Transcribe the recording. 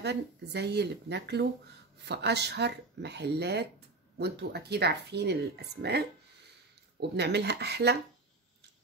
زي اللي بناكله في أشهر محلات، وانتوا أكيد عارفين الأسماء، وبنعملها أحلى.